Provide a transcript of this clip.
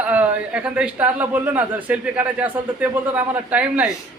एखाद्या स्टारला बोललो ना, जर सेल्फी काढायची असेल तर ते बोलतात आम्हाला टाइम नाही.